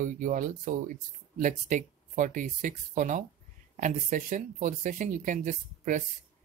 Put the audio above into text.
URL. So it's, let's take 46 for now. And the session, for the session you can just press